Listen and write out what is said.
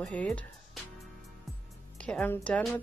Forehead. Okay, I'm done with